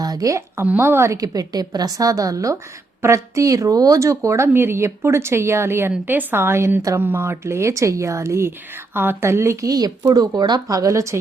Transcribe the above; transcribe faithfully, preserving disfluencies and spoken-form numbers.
అలాగే అమ్మవారికి పెట్టే ప్రసాదాల్లో ప్రతిరోజు కూడా మీరు ఎప్పుడు చెయ్యాలి అంటే సాయంత్రం మాటలే చెయ్యాలి. ఆ తల్లికి ఎప్పుడు కూడా పగలు చెయ్యాలి.